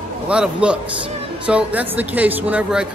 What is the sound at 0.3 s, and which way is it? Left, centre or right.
Speech, centre.